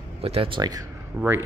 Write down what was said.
But that's like right